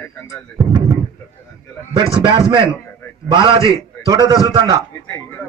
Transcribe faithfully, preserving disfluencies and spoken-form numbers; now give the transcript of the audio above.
Best batsmen Balaji Thota Dasarath Thanda.